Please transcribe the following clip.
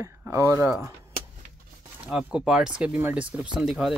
और आपको पार्ट्स के भी मैं डिस्क्रिप्शन दिखा देता।